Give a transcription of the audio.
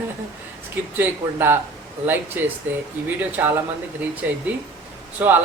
Skip చేయకుండా like చేస్తే ఈ వీడియో చాలామందికి రీచ్ అయింది. సో.